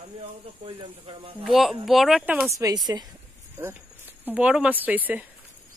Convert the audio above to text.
বড় একটা মাছ পেয়েছে, বড় মাছ পেয়েছে।